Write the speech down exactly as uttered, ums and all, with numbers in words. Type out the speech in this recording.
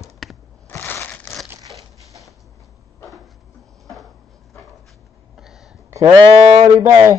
Cody Bay.